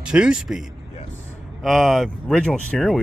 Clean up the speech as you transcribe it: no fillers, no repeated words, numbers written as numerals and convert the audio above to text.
2-speed. Yes. Original steering wheel.